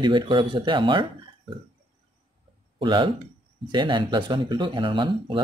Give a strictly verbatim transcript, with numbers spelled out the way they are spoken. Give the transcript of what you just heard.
Divide কৰাৰ পিছতে আমাৰ ওলাল যে nine plus one equal to এনৰ মান ওলাল।